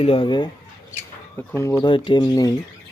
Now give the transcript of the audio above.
আগে, এখন বোধহয় টেম নেই।